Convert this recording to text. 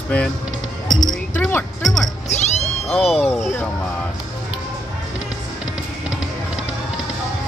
Spin. Three more. Three more. Oh, come on.